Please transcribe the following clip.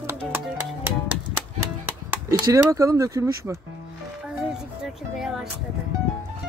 Gibi dökülüyor. İçine bakalım dökülmüş mü? Azıcık dökülmeye başladı.